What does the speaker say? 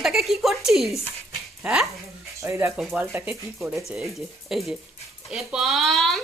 বলটাকে কি করছিস? হ্যাঁ, ওই দেখো বলটাকে কি করেছে, এই যে এই যে। এ পম।